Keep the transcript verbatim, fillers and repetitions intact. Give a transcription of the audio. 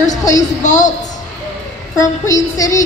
First place vault from Queen City.